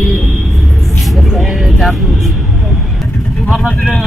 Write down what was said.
Charge കൂട്ടി. ഭരണത്തിൽ.